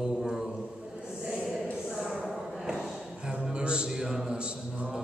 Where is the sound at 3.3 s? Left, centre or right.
Centre.